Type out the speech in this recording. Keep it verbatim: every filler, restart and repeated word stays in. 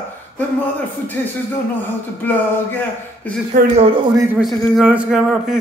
The mother food tasters don't know how to blog. Yeah, this is Parody O D on Instagram.